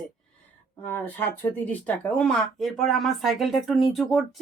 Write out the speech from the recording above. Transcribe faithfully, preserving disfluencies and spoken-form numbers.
সাতশো তিরিশ টাকা। ও মা, এরপর আমার সাইকেলটা একটু নিচু করছি।